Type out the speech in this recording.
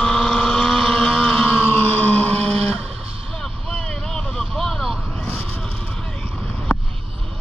Left lane onto the final.